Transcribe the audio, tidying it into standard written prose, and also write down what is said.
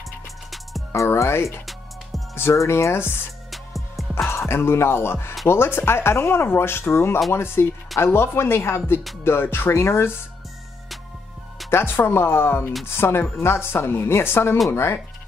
All right. Xerneas and Lunala. Well, I don't want to rush through them. I want to see. I love when they have the trainers. That's from Sun and, not Sun and Moon. Yeah, Sun and Moon, right?